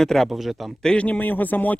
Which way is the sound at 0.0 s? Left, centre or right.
Centre.